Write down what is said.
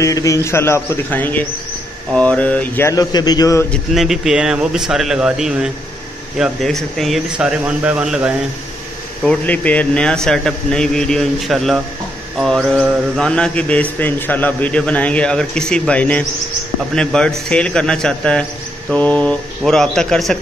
Breed भी इंशाल्लाह आपको दिखाएंगे। और येलो के भी जो जितने भी पेयर हैं वो भी सारे लगा दिए हुए हैं, ये आप देख सकते हैं। ये भी सारे one by one लगाए हैं। टोटली पेयर, नया सेटअप, नई वीडियो इंशाल्लाह। और रोज़ाना की बेस पे इंशाल्लाह वीडियो बनाएंगे। अगर किसी भाई ने अपने बर्ड सेल करना चाहता है तो वो राब्ता कर सकता।